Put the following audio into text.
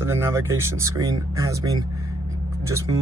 The navigation screen has been just